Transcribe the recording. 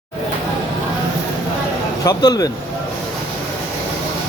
সব তুলবেন?